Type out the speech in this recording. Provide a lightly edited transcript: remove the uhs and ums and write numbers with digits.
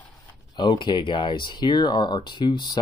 Okay guys, here are our two